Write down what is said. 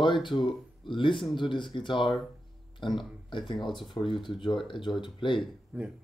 To listen to this guitar, and I think also for you a joy to play. Yeah.